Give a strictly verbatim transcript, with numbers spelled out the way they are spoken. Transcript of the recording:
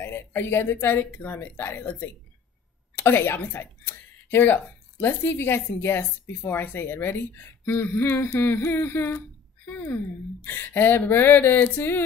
Are you guys excited? Because I'm excited. Let's see. Okay, yeah, I'm excited. Here we go. Let's see if you guys can guess before I say it. Ready? Hmm, hmm, hmm, hmm, hmm. Hmm. Happy birthday to